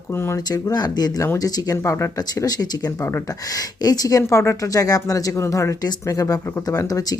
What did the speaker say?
মরিচের গুঁড়া, আর দিয়ে দিলাম ওই যে চিকেন পাউডারটা ছিল সেই চিকেন পাউডারটা। এই চিকেন পাউডারটার জায়গায় আপনারা যে কোনো ধরনের টেস্ট মেকার ব্যবহার করতে পারেন, তবে চিকেন